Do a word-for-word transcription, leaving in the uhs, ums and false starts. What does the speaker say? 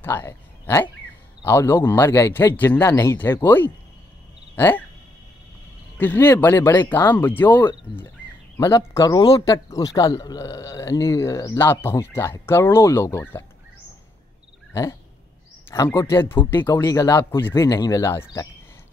है, है? और लोग मर गए थे, जिंदा नहीं थे कोई, है? कितने बड़े बड़े काम जो मतलब करोड़ों तक उसका लाभ पहुंचता है, करोड़ों लोगों तक, है? हमको तो एक फूटी कौड़ी का लाभ कुछ भी नहीं मिला आज तक।